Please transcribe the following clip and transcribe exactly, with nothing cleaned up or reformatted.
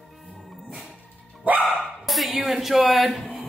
That you enjoyed.